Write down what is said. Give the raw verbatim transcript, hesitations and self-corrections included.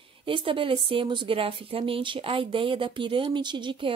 Estabelecemos graficamente a ideia da pirâmide de